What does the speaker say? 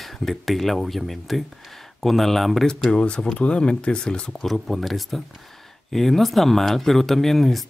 De tela, obviamente, con alambres, pero desafortunadamente se les ocurrió poner esta. No está mal, pero también.